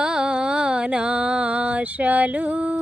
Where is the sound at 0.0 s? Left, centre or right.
Centre.